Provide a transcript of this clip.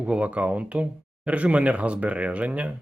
Google аккаунту, режим енергозбереження.